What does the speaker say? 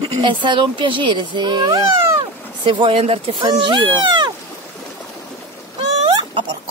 È stato un piacere, se vuoi andarti a fare un giro. Ah, porco.